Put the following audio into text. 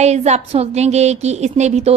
आप सोचेंगे कि इसने भी तो